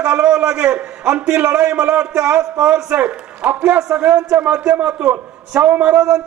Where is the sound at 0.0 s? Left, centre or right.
Centre.